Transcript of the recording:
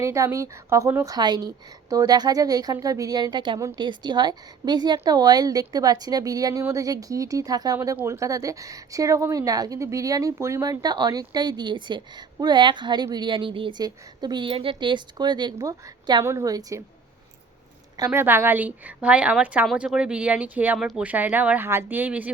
আমি কখনো খাইনি। তো দেখা যাক এইখানকার বিরিয়ানিটা কেমন টেস্টি হয়। বেশি একটা অয়েল দেখতে পাচ্ছি না, বিরিয়ানির মধ্যে যে ঘি টি থাকে আমাদের কলকাতাতে সেরকমই না, কিন্তু বিরিয়ানির পরিমাণটা অনেকটাই দিয়েছে, পুরো এক হাঁড়ি বিরিয়ানি দিয়েছে। তো বিরিয়ানিটা টেস্ট করে দেখব কেমন হয়েছে। আমরা বাঙালি ভাই, আমার চামচে করে বিরিয়ানি খেয়ে আমার পোষায় না, আমার হাত দিয়েই বেশি।